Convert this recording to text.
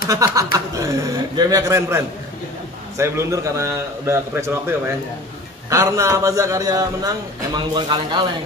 Gamenya keren, friend. Saya blunder karena udah ke pressure waktu ya, Pak ya. Karena Pak Zakaria menang, emang bukan kaleng-kaleng.